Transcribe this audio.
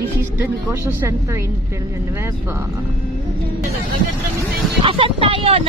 This is the Negosyo Center in Villanueva. Asan tayo?